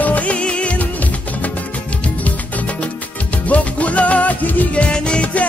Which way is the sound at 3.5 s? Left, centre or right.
Left.